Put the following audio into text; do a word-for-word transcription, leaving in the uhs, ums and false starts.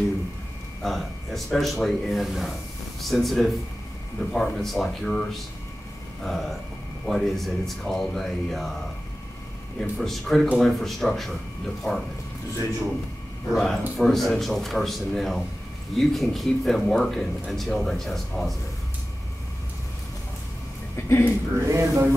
Uh, especially in uh, sensitive departments like yours. Uh, what is it? It's called a uh, infra- critical infrastructure department. Essential. Right, for essential personnel. You can keep them working until they test positive. And they